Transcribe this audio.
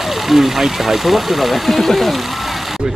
うん、入った入った。届くだね。